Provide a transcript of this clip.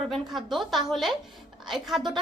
করবেন খাদ্য, তাহলে এই খাদ্যটা।